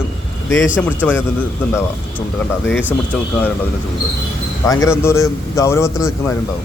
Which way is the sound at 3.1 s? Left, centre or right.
Centre.